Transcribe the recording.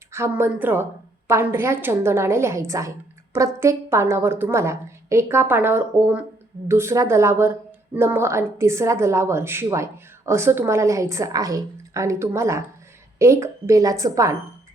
हा मंत्र पांढऱ्या चंदनाने लिहायचा आहे. प्रत्येक पानावर तुम्हाला एका पानावर ओम, दुसऱ्या दलावर नमः आणि तिसऱ्या दलावर शिवाय असं तुम्हाला लिहायचं आहे. आणि तुम्हाला एक बेलाचं पान.